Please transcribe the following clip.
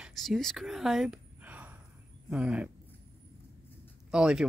Subscribe. All right. Only if you